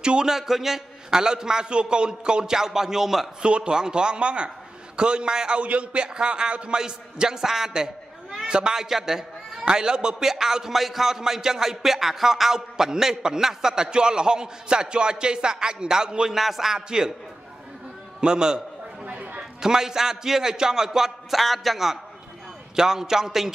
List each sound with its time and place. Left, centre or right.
0.0 s speech: right
0.3 s a man's voice: centre
3.4 s speech: right
5.6 s a man's voice: right
6.0 s a man's voice: centre
8.8 s a man's voice: centre
16.3 s a man's voice: centre
18.2 s speech: right
19.0 s a sound: right
19.6 s a man's voice: centre
21.4 s a man's voice: centre
22.8 s a man's voice: centre